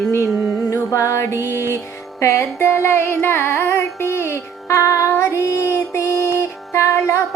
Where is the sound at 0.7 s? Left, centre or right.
Left.